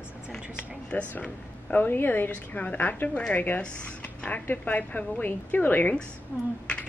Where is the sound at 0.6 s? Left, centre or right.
Left.